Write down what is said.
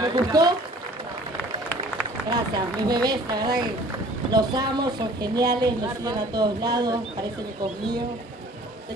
¿Les gustó? Gracias, mis bebés, la verdad que los amo, son geniales, me siguen a todos lados, parecen hijos míos.